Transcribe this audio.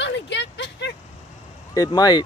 Gonna get better. It might.